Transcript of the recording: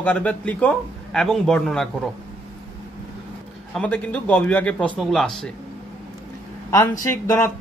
প্রকারভেদ লিখো এবং বর্ণনা করো। আমাদের কিন্তু গ বিভাগে প্রশ্নগুলো আসে। আংশিক।